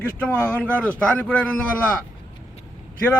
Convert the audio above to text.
కృష్ణమోహన్ గారు స్థానికుడైనందువల్ల చీరాల.